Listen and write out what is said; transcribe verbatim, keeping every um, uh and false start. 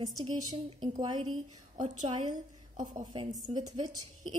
Investigation, inquiry or trial of offence with which he.